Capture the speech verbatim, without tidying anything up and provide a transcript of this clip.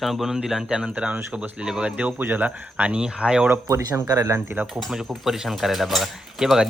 बनवून दिला आणि त्यानंतर अनुष्का बसलेली बघा देवपूजाला. आणि हा एवढा परेशान करायला आणि तिला खूप म्हणजे खूप परेशान करायला बघा. हे बघा.